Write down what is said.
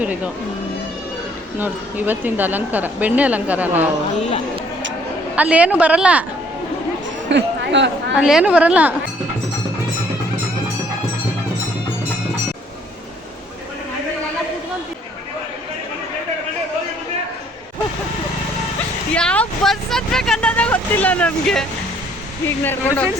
ಇದು ನೋಡಿ, ಇವತ್ತಿಂದ ಅಲಂಕಾರ, ಬೆಣ್ಣೆ ಅಲಂಕಾರನ. ಅಲ್ಲೇನು ಬರಲ್ಲ, ಅಲ್ಲೇನು ಬರಲ್ಲ. ಯಾವ ಬಸ್ ಹತ್ಬೇಕನ್ನೋದೇ ಗೊತ್ತಿಲ್ಲ ನಮಗೆ. ಈಗ ನಡ್ಕೊಂಡು.